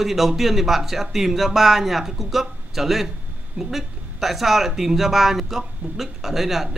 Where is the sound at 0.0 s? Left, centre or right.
Centre.